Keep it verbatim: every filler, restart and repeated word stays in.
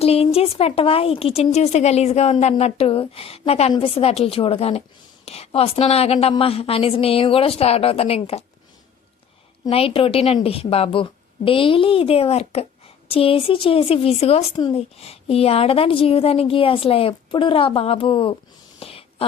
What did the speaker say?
Clean చేసి పెట్టవా, ఈ కిచెన్ చూస్తే గలీజ్గా ఉంది అన్నట్టు నాకు అనిపిస్తుంది అట్లా చూడగానే. వస్తున్నాను ఆగండి అమ్మా అనేసి నేను కూడా స్టార్ట్ అవుతాను. ఇంకా నైట్ రొటీన్ అండి బాబు, డైలీ ఇదే వర్క్ చేసి చేసి విసుగొస్తుంది ఈ ఆడదాని జీవితానికి. అసలు ఎప్పుడు రా బాబు.